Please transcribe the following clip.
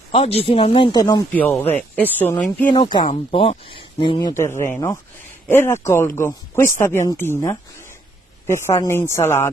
Oggi finalmente non piove e sono in pieno campo nel mio terreno e raccolgo questa piantina per farne insalata.